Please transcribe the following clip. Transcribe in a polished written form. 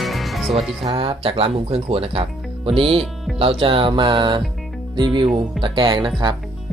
สวัสดีครับ จากร้านมุมเครื่องครัวนะครับ วันนี้เราจะมา รีวิวตะแกรงนะครับ